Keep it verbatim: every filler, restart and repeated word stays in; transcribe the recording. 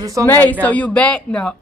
May, so you back now.